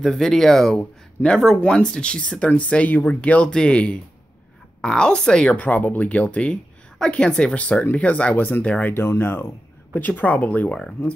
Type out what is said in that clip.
The video. Never once did she sit there and say you were guilty. I'll say you're probably guilty. I can't say for certain because I wasn't there. I don't know. But you probably were.